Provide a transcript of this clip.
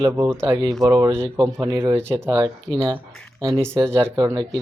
বহুত আগেই বড় বড় যে কোম্পানি রয়েছে তারা কিনা নিছে, যার কারণে।